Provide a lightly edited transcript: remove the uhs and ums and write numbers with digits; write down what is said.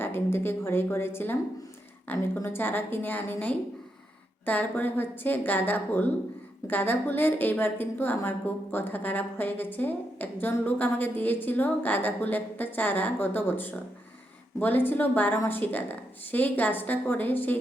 Cutting থেকে ঘরেই করেছিলাম, আমি কোনো চারা কিনে আনি নাই। তারপরে হচ্ছে গাঁদা ফুল। গাঁদা ফুলের এইবার কিন্তু আমার খুব কথা খারাপ হয়ে গেছে। একজন লোক আমাকে দিয়েছিল গাঁদা ফুল একটা চারা গত বছর, বলেছিল 12 মাসি গাঁদা। সেই গাছটা করে সেই